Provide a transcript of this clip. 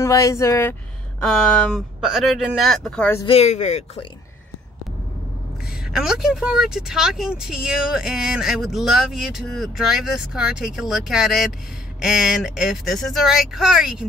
Visor. But other than that, the car is very, very clean. I'm looking forward to talking to you, and I would love you to drive this car, take a look at it, and if this is the right car, you can